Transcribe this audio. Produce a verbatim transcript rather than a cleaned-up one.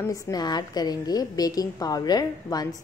हम इसमें ऐड करेंगे baking powder one.